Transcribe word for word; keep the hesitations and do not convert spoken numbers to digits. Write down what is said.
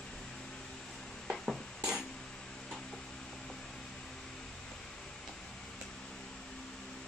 (no speech)